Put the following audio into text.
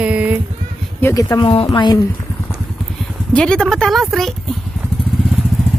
Yuk kita mau main. Jadi tempat Teh Lastri.